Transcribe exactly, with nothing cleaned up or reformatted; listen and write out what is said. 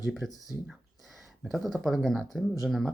Precyzyjna. Metoda ta polega na tym, że na